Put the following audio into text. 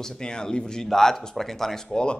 Você tenha livros didáticos para quem está na escola.